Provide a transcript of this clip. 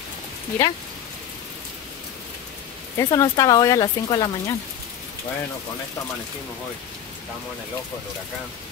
Mira. Eso no estaba hoy a las 5 de la mañana. Bueno, con esto amanecimos hoy. Estamos en el ojo del huracán.